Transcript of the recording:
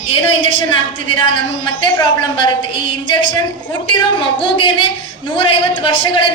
ಏನೋ ಇಂಜೆಕ್ಷನ್ ಹಾಕ್ತಿದ್ದೀರಾ, ನಮಗೆ ಮತ್ತೆ ಪ್ರಾಬ್ಲಮ್ ಬರುತ್ತೆ. ಈ ಇಂಜೆಕ್ಷನ್ ಹುಟ್ಟಿರೋ ಮಗುಗೇನೆ 150 ವರ್ಷಗಳಿಂದ.